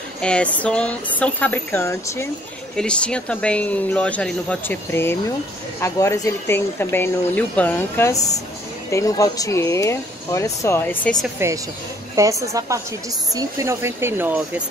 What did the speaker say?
São fabricante. Eles tinham também loja ali no Vautier Premium. Agora ele tem também no New Bancas. Tem no Vautier. Olha só, Essência Fashion. Peças a partir de R$ 5,99.